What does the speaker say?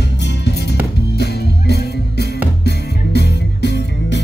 (no speech)